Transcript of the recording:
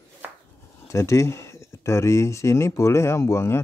Jadi dari sini boleh ya buangnya,